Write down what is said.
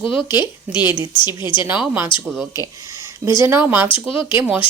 গুলোকে দিয়ে দিচ্ছি, ভেজে নেওয়া মাছগুলোকে। ভেজে নেওয়া মাছগুলোকে মশলা।